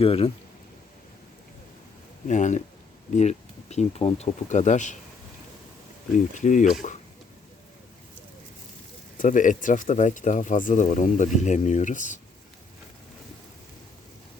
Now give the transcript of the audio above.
Görün. Yani bir pimpon topu kadar büyüklüğü yok. Tabi etrafta belki daha fazla da var, onu da bilemiyoruz.